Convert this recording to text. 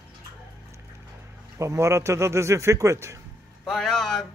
Pa morate da dezinfikujete. Pa ja.